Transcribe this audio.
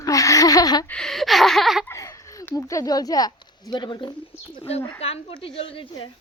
মুখটা জ্বলছে। কান পটি জ্বলে গেছে।